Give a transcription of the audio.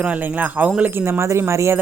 இல்லைங்களா, அவங்களுக்கு இந்த மாதிரி மரியாதை.